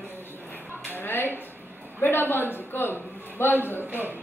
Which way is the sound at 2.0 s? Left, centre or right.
Left.